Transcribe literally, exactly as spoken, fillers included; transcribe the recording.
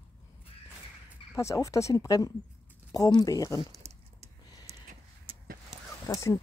Pass auf, das sind Brem- Brombeeren. Das sind